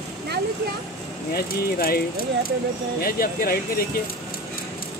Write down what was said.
Now look here. Neha ji right, Neha ji आपके right में देखिए।